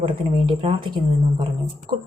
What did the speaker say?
വേണ്ടി പ്രാർത്ഥിക്കുന്നുവെന്നും പറഞ്ഞു.